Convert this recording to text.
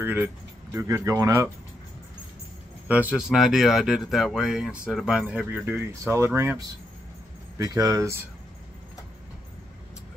Figured it'd do good going up. So that's just an idea. I did it that way instead of buying the heavier duty solid ramps, because